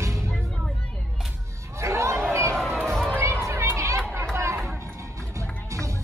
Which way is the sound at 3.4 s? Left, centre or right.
Right.